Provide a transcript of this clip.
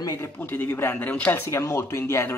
Me i tre punti devi prendere, è un Chelsea che è molto indietro.